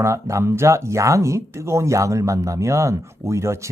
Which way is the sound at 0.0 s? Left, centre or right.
Right.